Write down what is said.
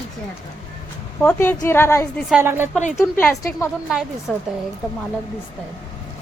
हो, ते जिरा राईस दिसायला लागलेत, पण इथून प्लॅस्टिक मधून नाही दिसत आहे, एकदम अलग दिसत आहे.